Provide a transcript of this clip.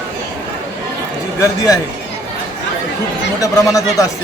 जी गर्दी आहे ती खूप मोठ्या प्रमाणात होत असते.